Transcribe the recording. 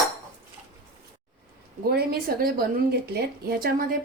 गोळे मी सगळे बनवून घेतलेत. ह्याच्यामध्ये.